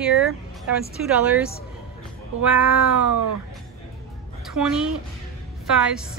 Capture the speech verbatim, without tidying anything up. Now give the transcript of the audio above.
Here, that one's two dollars. Wow. twenty-five cents.